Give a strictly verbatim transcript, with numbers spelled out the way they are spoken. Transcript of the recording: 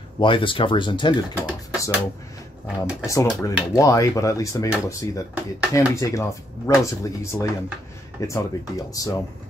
why this cover is intended to come off. So um, I still don't really know why, but at least I'm able to see that it can be taken off relatively easily and it's not a big deal. So.